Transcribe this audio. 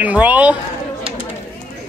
And roll.